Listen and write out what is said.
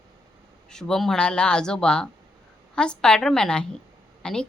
शुभम म्हणाला, आजोबा, हा स्पायडरमॅन आहे आणि.